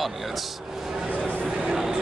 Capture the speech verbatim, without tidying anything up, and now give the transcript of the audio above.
It's.